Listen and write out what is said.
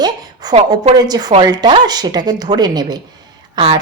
ওপরের যে ফলটা সেটাকে ধরে নেবে। আর